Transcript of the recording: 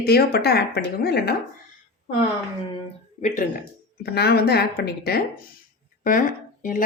தேவைப்பட்டால் ஆட் பண்ணிக்கோங்க, இல்லைன்னா விட்டுருங்க. இப்போ நான் வந்து ஆட் பண்ணிக்கிட்டேன். இப்போ எல்லா